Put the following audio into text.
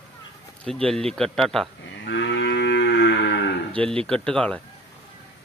ഇത് ജല്ലിക്കെട്ടാട്ടാ, ജല്ലിക്കെട്ട് കാളെ.